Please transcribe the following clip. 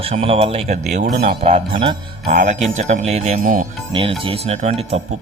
దోషముల వల్ల ఇక దేవుడు నా ప్రార్థన ఆలకించటం లేదేమో, నేను చేసినటువంటి తప్పు.